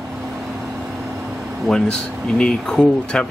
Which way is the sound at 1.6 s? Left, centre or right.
Centre.